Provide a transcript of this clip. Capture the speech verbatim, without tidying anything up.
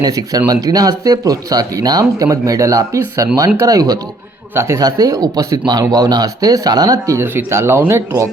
અને શિક્ષણ મંત્રીના હસ્તે પ્રોત્સાહક ઇનામ તેમજ મેડલ આપી સન્માન કરાયું હતું. સાથે સાથે ઉપસ્થિત મહાનુભાવોના હસ્તે શાળાના તેજસ્વી તારલાઓને ટ્રોફી.